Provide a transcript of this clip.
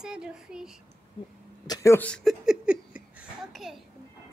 Eu fiz. Eu sei. Ok.